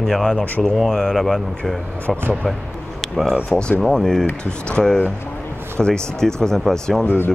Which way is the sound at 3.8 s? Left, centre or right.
Centre.